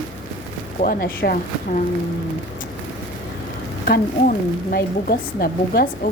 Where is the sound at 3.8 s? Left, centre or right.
Left.